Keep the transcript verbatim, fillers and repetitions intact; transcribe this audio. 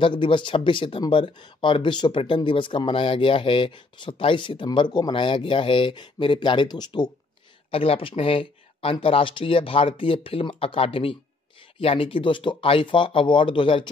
दिवस छब्बीस सितंबर और विश्व पर्यटन दिवस कब मनाया गया है? तो सत्ताईस सितंबर को मनाया गया है मेरे प्यारे दोस्तों। अगला प्रश्न है, अंतर्राष्ट्रीय भारतीय फिल्म अकादमी यानी कि दोस्तों आईफा अवार्ड दो हज़ार।